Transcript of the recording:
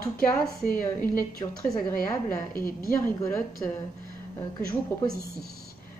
En tout cas, c'est une lecture très agréable et bien rigolote que je vous propose ici.